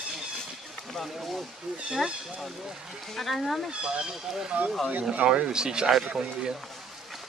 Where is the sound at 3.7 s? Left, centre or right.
Right.